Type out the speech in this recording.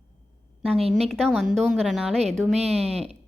நாங்கள் இன்றைக்கி தான் வந்தோங்கிறனால எதுவுமே.